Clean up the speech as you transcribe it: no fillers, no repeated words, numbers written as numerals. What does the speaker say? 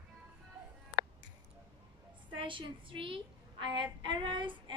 Station 3, I have arrows.